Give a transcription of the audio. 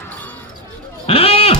అరే!